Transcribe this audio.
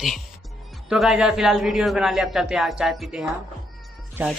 तो गाइस यार फिलहाल वीडियो बना लिया, अब चलते हैं यार चाय पीते हैं। चाय।